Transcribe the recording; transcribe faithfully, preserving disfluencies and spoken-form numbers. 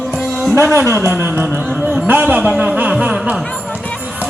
না না না না না না না না না বাবা, না না না না।